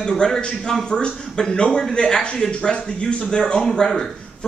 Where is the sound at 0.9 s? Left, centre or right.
Left.